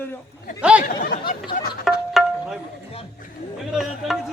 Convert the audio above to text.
ஏய். எங்கடா என் தங்கச்சி?